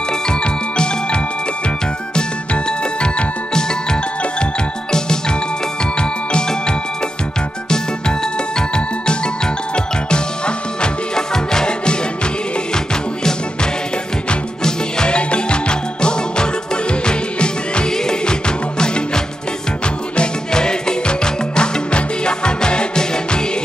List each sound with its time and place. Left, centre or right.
0.3 s music: left
8.5 s music: centre
14.6 s music: left